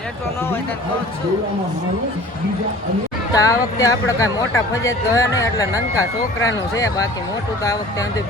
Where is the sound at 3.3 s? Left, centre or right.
Centre.